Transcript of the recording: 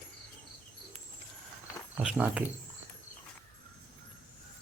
കഷ്ണാക്കി.